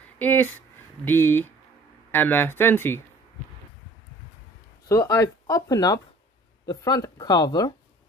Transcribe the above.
is the MS-20. So I've opened up the front cover.